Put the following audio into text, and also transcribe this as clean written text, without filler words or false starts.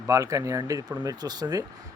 Balcony అండి ఇప్పుడు మీరు చూస్తుంది.